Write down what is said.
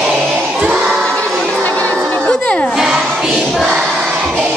Bu ne?